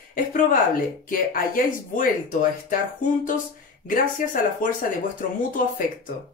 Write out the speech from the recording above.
Es probable que hayáis vuelto a estar juntos gracias a la fuerza de vuestro mutuo afecto.